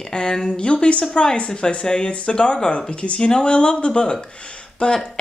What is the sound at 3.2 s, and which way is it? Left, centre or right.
Speech, left.